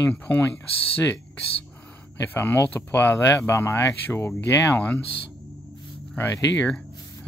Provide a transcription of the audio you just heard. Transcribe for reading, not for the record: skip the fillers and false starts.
16.6. If I multiply that by my actual gallons right here,